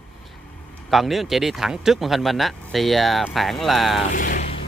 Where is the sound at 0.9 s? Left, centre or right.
Centre.